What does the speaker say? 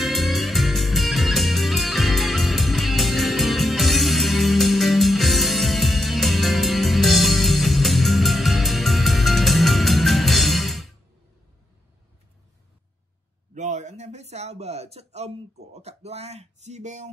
Rồi anh em thấy sao về chất âm của cặp loa JBL?